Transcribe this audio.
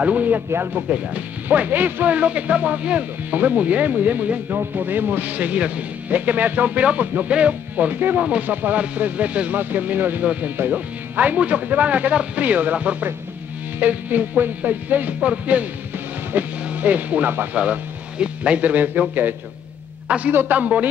Calumnia que algo queda. Pues eso es lo que estamos haciendo. Hombre, muy bien, muy bien, muy bien. No podemos seguir así. Es que me ha echado un piropo. No creo. ¿Por qué vamos a pagar tres veces más que en 1982? Hay muchos que se van a quedar fríos de la sorpresa. El 56%. Es una pasada. Y la intervención que ha hecho ha sido tan bonita.